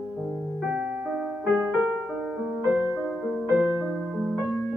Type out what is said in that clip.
(no speech)